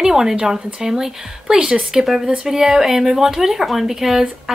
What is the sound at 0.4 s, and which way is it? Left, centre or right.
A woman's voice, right.